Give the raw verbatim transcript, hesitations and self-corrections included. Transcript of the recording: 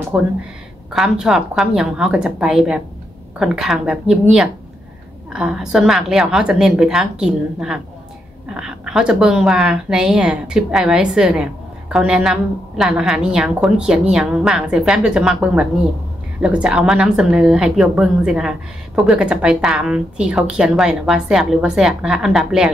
คน ความชอบความหยังของเขาก็จะไปแบบค่อนข้างแบบเงียบๆอ่าส่วนมากแล้วเขาจะเน้นไปทางกินนะคะ เขาจะเบิ่งว่าใน TripAdvisor เนี่ย เขาแนะนำร้านอาหารนี่หยังคนเขียนนี่หยังมากเสร็จแฟนเปียวจะมักเบิ่งแบบนี้ แล้วก็จะเอามานำเสนอให้เปียวเบิ่งสินะคะพวกเปียวก็จะไปตามที่เขาเขียนไว้นะว่าแซ่บหรือว่าแซ่บนะคะ อันดับแรก